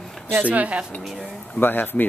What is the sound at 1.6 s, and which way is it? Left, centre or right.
Speech, left.